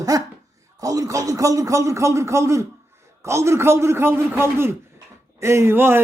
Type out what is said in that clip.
Heh. Kaldır kaldır kaldır kaldır kaldır kaldır. Kaldır kaldır kaldır kaldır. Eyvah.